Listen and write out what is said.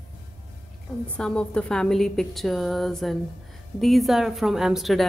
And some of the family pictures, and these are from Amsterdam.